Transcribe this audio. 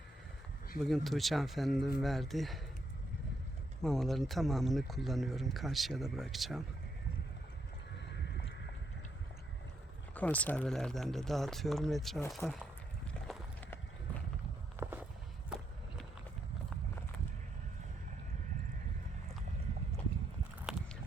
Bugün Tuğçe hanımefendinin verdiği mamaların tamamını kullanıyorum. Karşıya da bırakacağım. Konservelerden de dağıtıyorum etrafa.